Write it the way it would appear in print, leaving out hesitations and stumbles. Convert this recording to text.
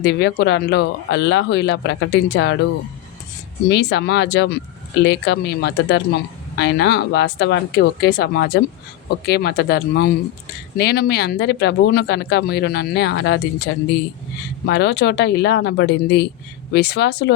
దివ్య ఖురాన్లో అల్లాహ్ ఇలా ప్రకటించాడు: మీ సమాజం లేక మీ మతధర్మం అయినా వాస్తవానికి ఒకే సమాజం, ఒకే మతధర్మం. నేను మీ అందరి ప్రభువును కనుక మీరు నన్నే ఆరాధించండి. మరోచోట ఇలా అనబడింది: విశ్వాసులు.